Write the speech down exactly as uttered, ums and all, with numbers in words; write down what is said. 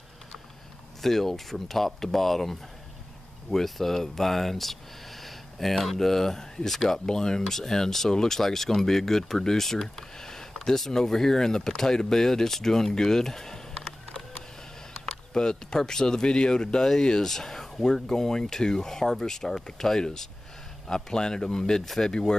Filled from top to bottom with uh, vines, and uh, it's got blooms, and so it looks like it's gonna be a good producer. This one over here in the potato bed, it's doing good. But the purpose of the video today is we're going to harvest our potatoes. I planted them mid-February.